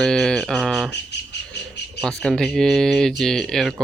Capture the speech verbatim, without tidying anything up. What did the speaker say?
মাঝখান থেকে যে এরকম।